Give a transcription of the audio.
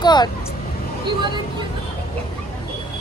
কর।